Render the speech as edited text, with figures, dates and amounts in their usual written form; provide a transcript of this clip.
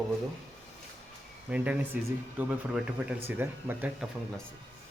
ಹೋಗ್ಬೋದು. Maintenance easy. 2x4 vitrified tiles ಇದೆ ಮತ್ತು ಟಫನ್ ಗ್ಲಾಸ್.